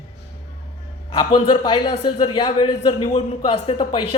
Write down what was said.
आपण जर पाहिलं असेल, जर या वेळेस जर निवडणुका असते तर पैशा.